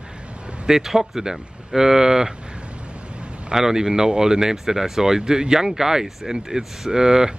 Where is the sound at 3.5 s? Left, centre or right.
Centre.